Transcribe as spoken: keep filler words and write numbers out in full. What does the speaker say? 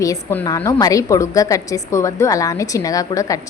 వేసుకున్నాను. మరీ పొడుగ్గా కట్ చేసుకోవద్దు, అలానే చిన్నగా కూడా కట్.